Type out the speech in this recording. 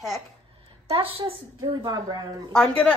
Heck? That's just Billy Bob Brown. I'm gonna.